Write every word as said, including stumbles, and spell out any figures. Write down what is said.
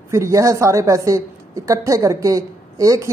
फिर यह सारे पैसे इकट्ठे करके एक ही।